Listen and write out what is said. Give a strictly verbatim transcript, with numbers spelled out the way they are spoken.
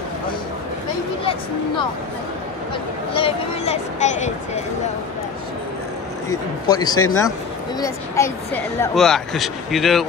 Maybe let's not. Maybe let's edit it a little bit. What you saying now? Maybe let's edit it a little bit. Right, because you don't.